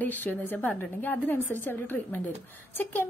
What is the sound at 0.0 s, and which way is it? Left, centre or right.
A woman's voice, left.